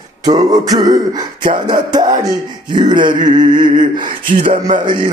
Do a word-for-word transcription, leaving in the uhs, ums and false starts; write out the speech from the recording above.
遠く彼方に揺れる日だまり。